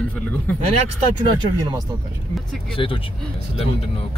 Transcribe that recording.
የሚፈልገው። እኔ አክስታችሁ ናቸው ብዬ ነው ማስታወቃቸው። ሴቶች ለምንድን ነው?